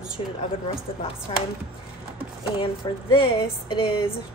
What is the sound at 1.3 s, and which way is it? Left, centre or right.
Speech, left.